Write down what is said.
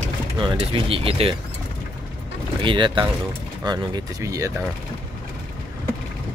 Ha, ada sebiji kereta. Lagi dia datang tu. Ha, nu kereta sebiji datang.